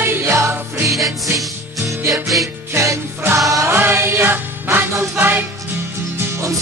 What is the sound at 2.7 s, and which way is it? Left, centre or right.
Music, right.